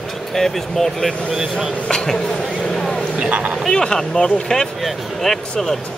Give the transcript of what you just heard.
Kev is modelling with his hand. Are you a hand model, Kev? Yes. Excellent.